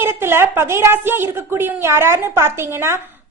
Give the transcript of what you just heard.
நேரத்துல பகை ராசியா இருக்கக்கூடியவங்க யாராருன்னு பாத்தீங்கன்னா